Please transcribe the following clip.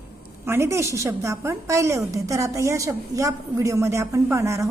आणि देशी शब्द आपण पाहिले होते. तर आता या व्हिडिओमध्ये आपण पाहणार आहोत.